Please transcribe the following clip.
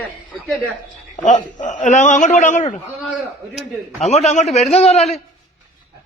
അല്ല, അങ്ങോട്ട് പോട്ടെ, അങ്ങോട്ട് പോട്ടെ. അങ്ങോട്ട് അങ്ങോട്ട് വരുന്നെന്ന് പറഞ്ഞാല്.